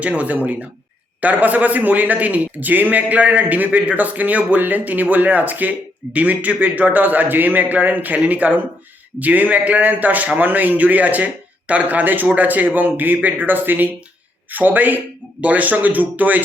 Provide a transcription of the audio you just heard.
Jose Molina. তার পাশাপাশি মলিনা তিনি জেমি ম্যাকলারেন আর ডিমি পেড্রাটসকে নিয়েও বললেন। তিনি বললেন আজকে ডিমিট্রি পেত্রাতোস আর জেমি ম্যাকলারেন খেলেনি, কারণ জেমি ম্যাকলারেন তার সামান্য ইঞ্জুরি আছে, তার কাঁধে চোট আছে এবং ডিমি পেত্রাতোস তিনি সবাই দলের সঙ্গে যুক্ত হয়েছে।